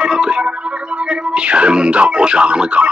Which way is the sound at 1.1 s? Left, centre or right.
Right.